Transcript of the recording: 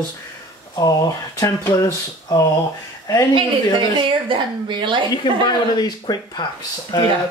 Or Templars or any of the others. Any of them, really. You can buy one of these quick packs. Yeah.